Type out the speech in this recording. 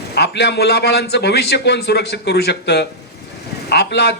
आपल्या मुलाबाळांचं भविष्य कोण सुरक्षित करू शकतं? आपला.